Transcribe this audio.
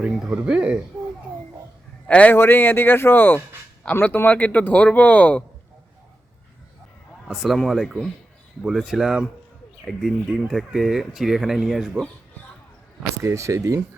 হরিণ ধরবে? এই হরিণ, এদিকে এসো, আমরা তোমাকে একটু ধরবো। আসসালামু আলাইকুম। বলেছিলাম একদিন দিন থাকতে চিড়িয়াখানায় নিয়ে আসবো, আজকে সেই দিন।